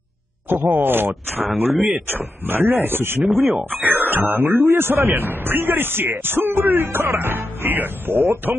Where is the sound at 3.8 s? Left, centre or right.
Right.